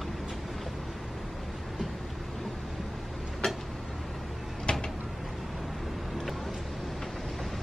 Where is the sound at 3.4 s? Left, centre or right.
Centre.